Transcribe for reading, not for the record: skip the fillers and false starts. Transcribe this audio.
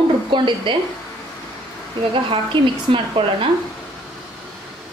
ರುಬ್ಕೊಂಡಿದ್ದೆ, ಇವಾಗ ಹಾಕಿ ಮಿಕ್ಸ್ ಮಾಡ್ಕೊಳ್ಳೋಣ.